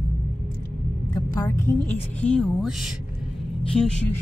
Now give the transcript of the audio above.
The parking is huge. Huge, huge.